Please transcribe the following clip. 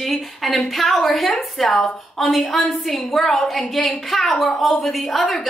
And empower himself on the unseen world and gain power over the other.